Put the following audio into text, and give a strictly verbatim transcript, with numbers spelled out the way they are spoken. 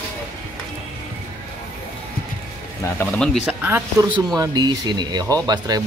Nah, teman-teman bisa atur semua di sini. Echo, bass treble.